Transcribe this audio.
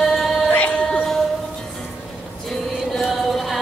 Do you know